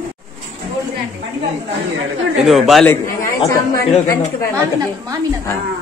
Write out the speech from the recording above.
ಇದು ಬಾಲೆಗ್.